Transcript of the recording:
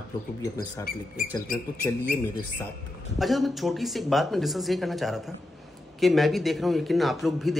आप लोग को भी अपने साथ लेकर चलते हैं, तो चलिए मेरे साथ। अच्छा, मैं छोटी सी एक बात मैं डिस्कस ये करना चाह रहा था कि मैं भी देख रहा हूँ, लेकिन आप लोग भी।